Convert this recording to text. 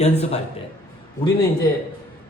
연습할 때 우리는 이제